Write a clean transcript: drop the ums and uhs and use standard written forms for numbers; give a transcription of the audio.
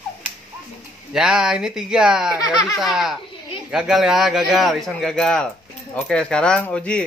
Ya, ini 3, nggak bisa. Gagal ya, gagal. Ihsan gagal. Oke, sekarang Oji.